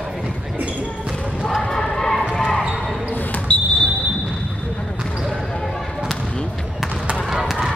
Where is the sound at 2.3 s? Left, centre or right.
Left.